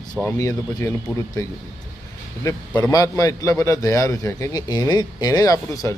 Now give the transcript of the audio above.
સ્વામીએ તો પછી એનું પૂરું જ થઈ ગયું. એટલે પરમાત્મા એટલા બધા દયાળુ છે કે એને જ આપણું સર્જન.